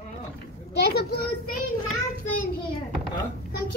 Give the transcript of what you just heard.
There's a blue thing house in here. Huh? Come.